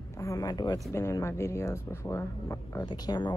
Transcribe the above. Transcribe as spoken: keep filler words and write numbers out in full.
Behind my door. It's been in my videos before, or the camera.